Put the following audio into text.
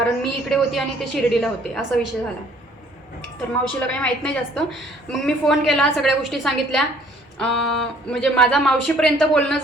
कारण मी इकडे होती आणि ते शिर्डीला होते, असा विषय झाला. तर मावशीला काही माहीत नाही जास्त. मग मी फोन केला, सगळ्या गोष्टी सांगितल्या. म्हणजे माझा मावशीपर्यंत बोलणं.